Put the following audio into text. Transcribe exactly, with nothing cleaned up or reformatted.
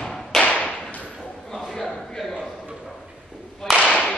Come on, we got, we gotta go.